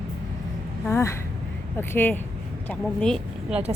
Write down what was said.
โอเค จากมุมนี้เราจะ